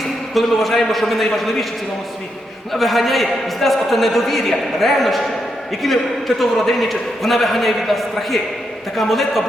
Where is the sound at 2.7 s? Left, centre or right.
Centre.